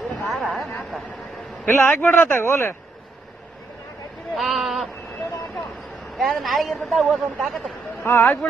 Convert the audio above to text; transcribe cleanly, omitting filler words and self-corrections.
ಇಲ್ಲ, ಹಾಕ್ಬಿಡ್ರ ಓಲೆ. ನಾಳೆಗೆ ಇರ್ತದ, ಹೋದ ಒಂದು ಕಾಕತ್ತ. ಹಾ, ಹಾಕ್ಬಿಡ.